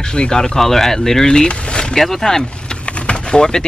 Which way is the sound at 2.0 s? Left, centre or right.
Centre.